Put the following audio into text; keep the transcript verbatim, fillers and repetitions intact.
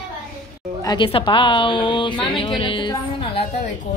Aquí está Pau, Mami, que no te señores. Traje una lata de.